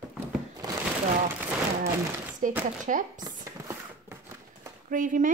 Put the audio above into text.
Got steak cut chips, gravy.